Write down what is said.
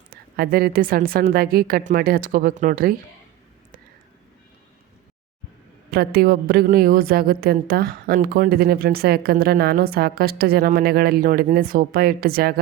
ಅದೇ ರೀತಿ ಸಣ್ಣ ಸಣ್ಣದಾಗಿ ಕಟ್ ಮಾಡಿ ಹಚ್ಕೋಬೇಕು ನೋಡ್ರಿ. ಪ್ರತಿಯೊಬ್ಬರಿಗೂ ಯೂಸ್ ಆಗುತ್ತೆ ಅಂತ ಅಂದ್ಕೊಂಡಿದ್ದೀನಿ ಫ್ರೆಂಡ್ಸ್. ಯಾಕಂದ್ರೆ ನಾನು ಸಾಕಷ್ಟು ಜನ ಮನೆಗಳಲ್ಲಿ ನೋಡಿದ್ದೀನಿ, ಸೋಫಾ ಇಟ್ಟು ಜಾಗ.